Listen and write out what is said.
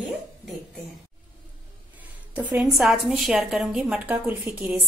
ये देखते हैं। तो फ्रेंड्स, आज मैं शेयर करूंगी मटका कुल्फी की रेसिपी।